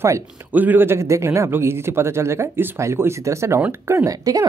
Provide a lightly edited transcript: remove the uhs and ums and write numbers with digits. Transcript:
File, उस video को जाकर देख लेना, आप लोग इजी से पता चल जाएगा इस फाइल को इसी तरह से डाउनलोड करना है, ठीक है ना।